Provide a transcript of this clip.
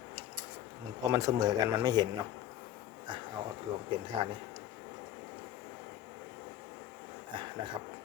มันพอมันเสมอกันมันไม่เห็นเนาะ อ่ะเอาลองเปลี่ยนท่านี้ อ่ะนะครับ